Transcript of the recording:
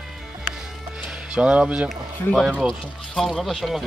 Caner abicim hayırlı olsun. Sağ ol kardeş, Allah.